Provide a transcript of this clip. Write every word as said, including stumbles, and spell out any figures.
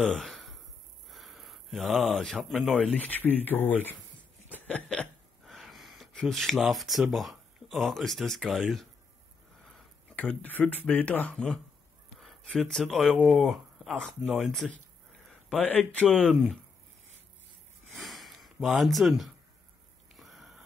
Ja, ich habe mir neue Lichtspiegel geholt. Fürs Schlafzimmer. Ach, ist das geil. Könnt fünf Meter, ne? vierzehn Euro achtundneunzig. Bei Action. Wahnsinn.